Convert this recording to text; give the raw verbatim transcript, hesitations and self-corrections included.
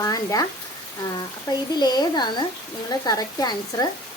Panda. അപ്പോൾ ഇതിലേതാണ് നിങ്ങൾ കറക്റ്റ് ആൻസർ?